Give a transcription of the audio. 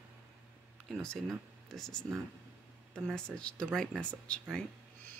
You know, say, no, this is not the message, the right message, right?